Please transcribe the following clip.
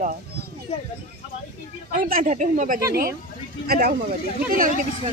অলপ আধাটো সোমাবা দিম, আধা সোমাবা দিম, সেইটো নালাগে। বিচনা।